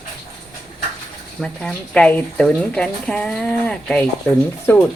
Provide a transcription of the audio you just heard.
มาทำไก่ตุ๋นกันค่ะ ไก่ตุ๋นสูตร